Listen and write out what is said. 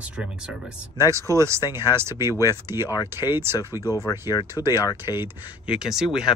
streaming service. Next coolest thing has to be with the arcade. So if we go over here to the arcade, you can see we have